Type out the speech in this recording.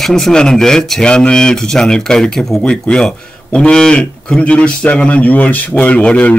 상승하는데 제한을 두지 않을까 이렇게 보고 있고요. 오늘 금주를 시작하는 6월 15일 월요일.